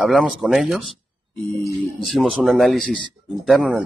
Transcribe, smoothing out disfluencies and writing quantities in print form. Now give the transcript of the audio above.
Hablamos con ellos y hicimos un análisis interno en el